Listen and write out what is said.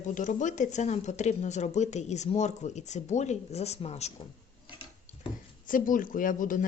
Буду робити, це нам потрібно зробити із моркви і цибулі засмажку. Цибульку я буду